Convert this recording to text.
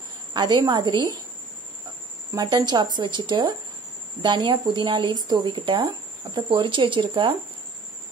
அதே மாதிரி mutton chops வச்சுட்டு தனியா புதினா லீவ்ஸ் தூவிக்கிட்டேன். அப்புறம் பொரிச்சு வச்சிருக்க.